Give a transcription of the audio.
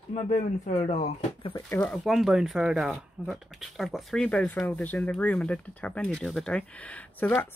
My bone folder. I've got one bone folder. I've got three bone folders in the room and I didn't have any the other day. So that's